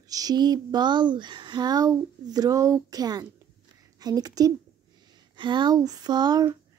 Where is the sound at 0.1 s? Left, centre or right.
Centre.